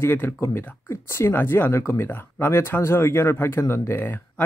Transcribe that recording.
될 겁니다. 끝이 나지 않을 겁니다. 라며 찬성 의견을 밝혔는데.